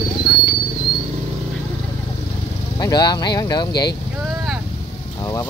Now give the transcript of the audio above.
Bán được không? Nãy bán được không chị? Chưa. Qua.